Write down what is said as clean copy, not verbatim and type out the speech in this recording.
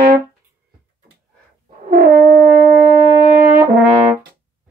(no speech)